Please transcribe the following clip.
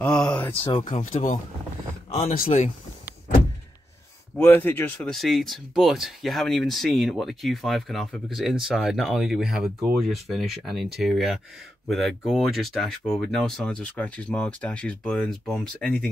Oh, it's so comfortable. Honestly, worth it just for the seats, but you haven't even seen what the Q5 can offer, because inside, not only do we have a gorgeous finish and interior with a gorgeous dashboard with no signs of scratches, marks, dashes, burns, bumps, anything.